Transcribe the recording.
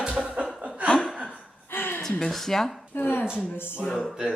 어? 지금 몇 시야? 태나야 지금 몇 시야? 어때?